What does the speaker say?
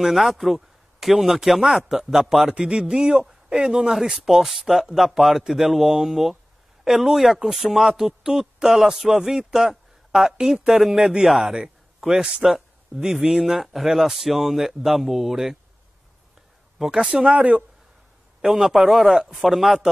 È altro che una chiamata da parte di Dio e una risposta da parte dell'uomo. E lui ha consumato tutta la sua vita a intermediare questa divina relazione d'amore. Vocazionario è una parola formata